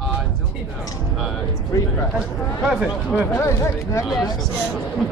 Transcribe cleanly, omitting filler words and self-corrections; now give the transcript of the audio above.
Perfect. Perfect. Next, next, next.